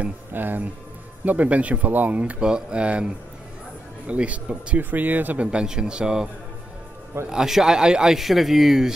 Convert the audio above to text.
Not been benching for long, but at least 2-3 years I've been benching. So I should have used.